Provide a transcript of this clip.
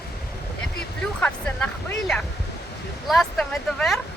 Який плюхався на хвилях ластами доверху.